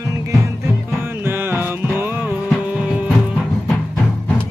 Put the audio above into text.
गेंद कोना।